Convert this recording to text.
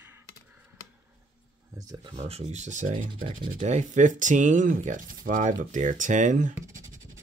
As the commercial used to say back in the day. 15. We got 5 up there. 10.